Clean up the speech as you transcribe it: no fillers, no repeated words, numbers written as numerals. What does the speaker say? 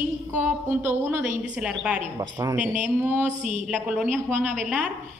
5.1 de índice larvario. Bastante. Tenemos, sí, la colonia Juan Avelar.